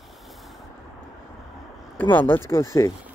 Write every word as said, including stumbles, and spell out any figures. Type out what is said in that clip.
Come on, let's go see.